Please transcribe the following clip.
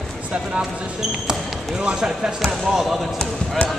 Step in opposition. You're gonna want to try to catch that ball, the other two. All right, on